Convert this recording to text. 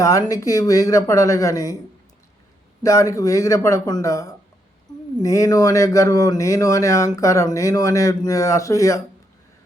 దానికి వేగిరపడాలి కానీ దానికి వేగిరపడకుండా నేను అనే గర్వం, నేను అనే అహంకారం, నేను అనే అసూయ.